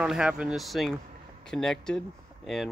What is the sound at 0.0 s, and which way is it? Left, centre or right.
Speech, centre.